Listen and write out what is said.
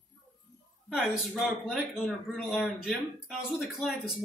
Hi, this is Robert Palenik, owner of Brutal Iron Gym. I was with a client this